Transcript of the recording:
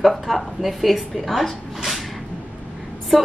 था अपने फेस पे आज।